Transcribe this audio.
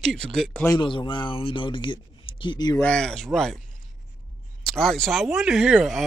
Keep some good cleaners around, you know, to keep these rides right. All right, so I wonder here,